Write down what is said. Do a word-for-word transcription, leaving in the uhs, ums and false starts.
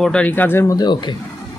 Embroidery কাজের মধ্যে। ওকে।